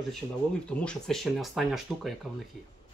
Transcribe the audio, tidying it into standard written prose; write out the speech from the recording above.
Навалив, тому що це ще не остання штука, яка в них є.